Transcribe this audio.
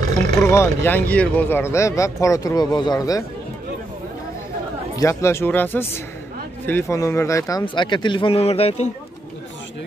Qumqo'rg'on Yangiyer bozorida va Qoraturba bozorida gaplashaverasiz. Telefon nomerini aytamiz. Aka, telefon nomerini ayting.